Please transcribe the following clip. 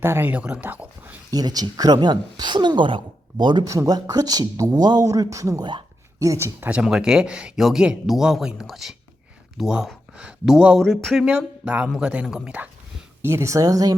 따라하려 그런다고. 이해됐지? 그러면 푸는 거라고. 뭐를 푸는 거야? 그렇지. 노하우를 푸는 거야. 이해됐지? 다시 한번 갈게. 여기에 노하우가 있는 거지. 노하우. 노하우를 풀면 나무가 되는 겁니다. 이해됐어요, 선생님?